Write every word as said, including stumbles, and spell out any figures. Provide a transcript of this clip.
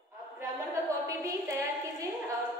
आप ग्रामर का कॉपी भी तैयार कीजिए और।